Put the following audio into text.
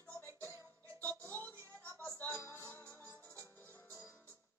No me creo que esto pudiera pasar.